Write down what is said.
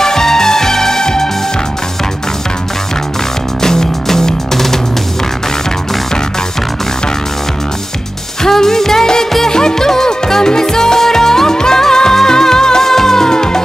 हम दर्द है तू कमजोरों का।